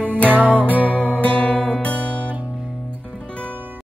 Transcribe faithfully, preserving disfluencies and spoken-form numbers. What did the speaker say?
nhau.